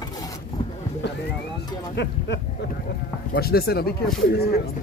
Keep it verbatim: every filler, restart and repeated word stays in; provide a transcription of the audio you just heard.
Watch this, be careful.